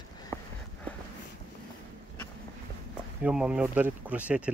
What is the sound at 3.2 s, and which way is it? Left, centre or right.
Speech, centre.